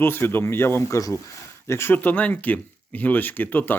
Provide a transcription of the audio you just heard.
Досвідом я вам кажу, якщо тоненькі гілочки, то так.